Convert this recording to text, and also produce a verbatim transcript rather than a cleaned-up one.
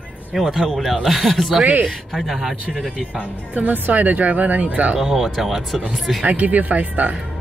因为我太无聊了，所以他讲他要去这个地方。这么帅的 driver 哪里找？过后我讲我要吃东西。 I give you five star.